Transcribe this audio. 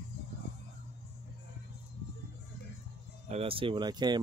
Like I said, when I came